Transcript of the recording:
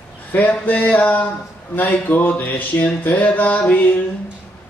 Jendea nahiko dexente dabil.